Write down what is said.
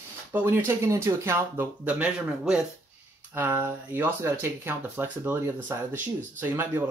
But when you're taking into account the measurement width, you also got to take account the flexibility of the side of the shoes. So you might be able to